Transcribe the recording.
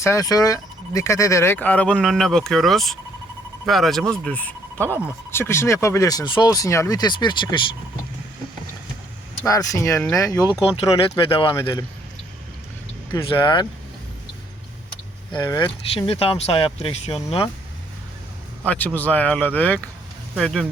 Sensöre dikkat ederek arabanın önüne bakıyoruz. Ve aracımız düz. Tamam mı? Çıkışını yapabilirsin. Sol sinyal, vites 1, çıkış. Ver sinyalini, yolu kontrol et ve devam edelim. Güzel. Evet. Şimdi tam sağ yap direksiyonunu. Açımızı ayarladık. Ve dümdüz.